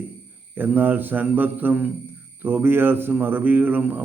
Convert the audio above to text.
എന്നാൽ സൻബത്തും തോബിയാസും അറബികളും.